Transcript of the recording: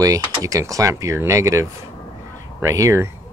Way you can clamp your negative right here.